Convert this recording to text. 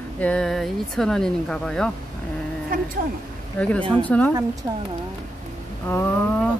예, 2,000원인가 봐요. 예. 3,000원. 여기는 3,000원? 3,000원. 아.